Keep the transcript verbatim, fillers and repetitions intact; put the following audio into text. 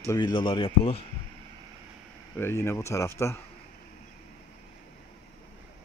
Villalar yapılı. Ve yine bu tarafta.